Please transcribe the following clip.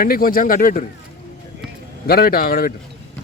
బండి కొంచెం గడబెట్టురు, గడబెట్టు.